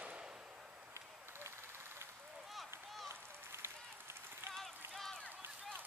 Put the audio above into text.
Come on, come on! We got him, push up!